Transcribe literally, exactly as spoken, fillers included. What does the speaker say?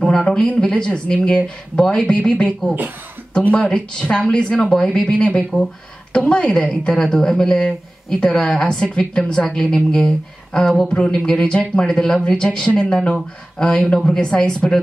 Not only in villages, ನಿಮಗೆ ಬಾಯ್ baby ಬೇಕು, ತುಂಬ ರಿಚ್ ಫ್ಯಾಮ್ಲೀಸ್ಗೆ ನಾವು ಬಾಯ್ ಬೇಬಿನೇ ಬೇಕು, ತುಂಬ ಇದೆ ಈ ಥರದ್ದು. ಆಮೇಲೆ ಈ ಥರ ಆಸಿಡ್ ವಿಕ್ಟಮ್ಸ್ ಆಗಲಿ, ನಿಮಗೆ ಒಬ್ಬರು ನಿಮಗೆ ರಿಜೆಕ್ಟ್ ಮಾಡಿದೆ, ಲವ್ ರಿಜೆಕ್ಷನಿಂದನೂ ಇವನೊಬ್ರಿಗೆ ಸಾಯಿಸ್ಬಿಡೋದು.